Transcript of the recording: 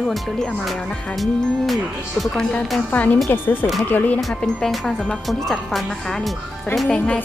คนเกลลี่เอามาแล้วนะคะ นี่อุปกรณ์การแปรงฟันอันนี้ไม่เกดซื้อเสริมให้เกลลี่นะคะ เป็นแปรงฟันสำหรับคนที่จัดฟันนะคะ นี่จะได้แปรงง่าย